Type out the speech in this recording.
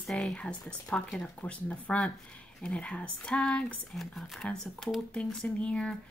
Day has this pocket, of course, in the front, and it has tags and all kinds of cool things in here.